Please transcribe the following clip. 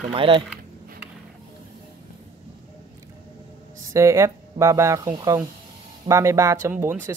Của máy đây. CS3300 33.4 cc.